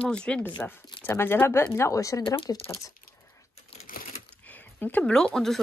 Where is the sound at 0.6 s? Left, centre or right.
Left.